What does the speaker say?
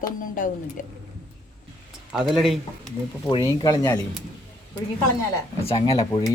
ഒന്നും ഉണ്ടാവുന്നില്ല. അതല്ലടി, ഇതിപ്പോ പുഴുങ്ങി കളഞ്ഞാലേ. പുഴുങ്ങി കളഞ്ഞാലാ? ചങ്ങല പുഴുങ്ങി.